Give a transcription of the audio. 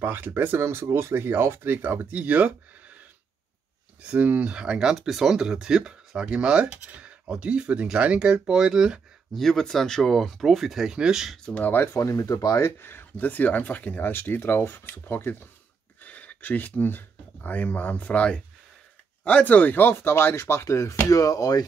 Spachtel besser, wenn man so großflächig aufträgt, aber die hier sind ein ganz besonderer Tipp, sage ich mal. Auch die für den kleinen Geldbeutel. Und hier wird es dann schon profitechnisch, sind wir ja weit vorne mit dabei. Und das hier einfach genial, steht drauf, so Pocket-Geschichten, einwandfrei. Also, ich hoffe, da war eine Spachtel für euch.